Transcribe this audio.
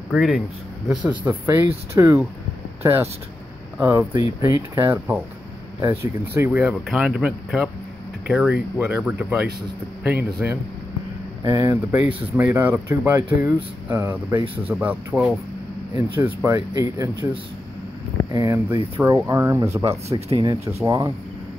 Greetings. This is the phase 2 test of the paint catapult. As you can see, we have a condiment cup to carry whatever devices the paint is in. And the base is made out of 2x2s. The base is about 12 inches by 8 inches. And the throw arm is about 16 inches long.